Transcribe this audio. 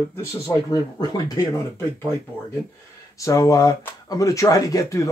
This is like really being on a big pipe organ. So I'm going to try to get through the